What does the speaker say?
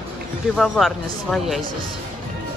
Пивоварня своя здесь.